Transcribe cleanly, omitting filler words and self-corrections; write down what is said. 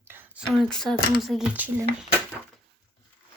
Sonraki sayfamıza geçelim.